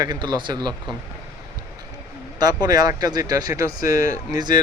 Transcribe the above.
কিন্তু লসের লক্ষণ। তারপরে আর একটা যেটা, সেটা হচ্ছে নিজের।